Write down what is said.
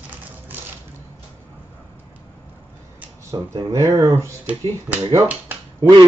Something there, sticky. There we go. We